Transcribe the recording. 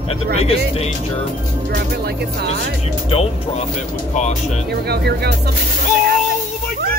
And the biggest danger, drop it like it's hot, is if you don't drop it with caution. Here we go, here we go. Something's Oh my goodness!